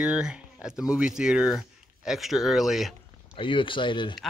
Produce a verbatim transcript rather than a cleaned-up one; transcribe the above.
Here at the movie theater, extra early. Are you excited?